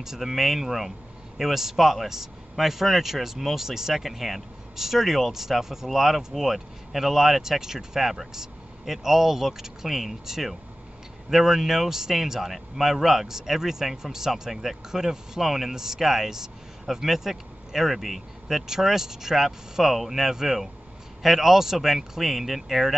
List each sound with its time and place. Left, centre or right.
0.0 s speech: centre